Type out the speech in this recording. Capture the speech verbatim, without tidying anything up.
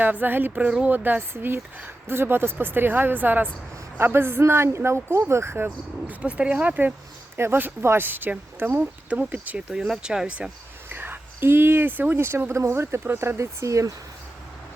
Взагалі природа, світ. Дуже багато спостерігаю зараз. А без знань наукових е, спостерігати е, важ- важче. Тому, тому підчитую, навчаюся. І сьогодні ще ми будемо говорити про традиції.